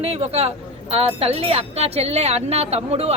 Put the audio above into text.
ఒక తల్లి, అక్క, చెల్లె, అన్న, తమ్ముడు.